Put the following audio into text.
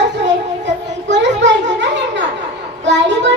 सगळे इक्वलच पाहिजे ना त्यांना. गाडी.